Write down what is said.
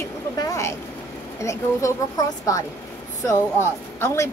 Little bag, and it goes over a crossbody. So I only